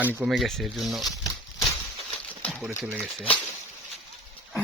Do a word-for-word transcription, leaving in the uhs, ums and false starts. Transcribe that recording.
পানি কমে গেছে, এর জন্য উপরে চলে গেছে।